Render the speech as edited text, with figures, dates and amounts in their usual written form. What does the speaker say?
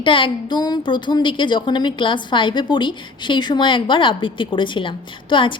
এটা একদম প্রথম দিকে যখন আমি ক্লাস 5-এ পড়ি সেই সময় একবার আবৃত্তি করেছিলাম। তো আজ।